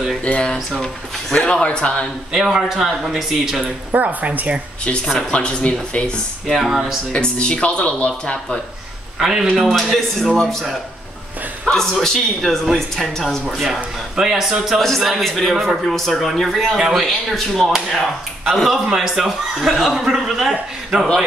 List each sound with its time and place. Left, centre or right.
0.2 s speech: left
2.5 s speech: centre
3.6 s speech: right
5.3 s speech: left
6.4 s a man's voice: centre
7.1 s speech: left
9.2 s speech: centre
9.6 s a man's voice: centre
11.6 s a man's voice: centre